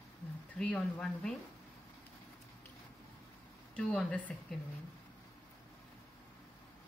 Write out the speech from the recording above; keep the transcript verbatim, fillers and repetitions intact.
Now three on one wing, two on the second wing.